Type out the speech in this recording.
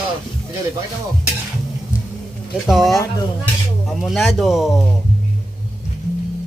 Sige, pakita mo. Ito, amonado.